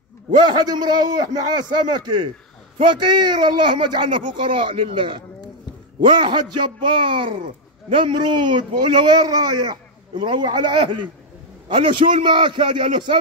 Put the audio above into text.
واحد مروح معاه سمكة فقير، اللهم اجعلنا فقراء لله. واحد جبار نمرود بقول له وين رايح؟ مروح على أهلي. قال له شو المعك هذه؟ قال له.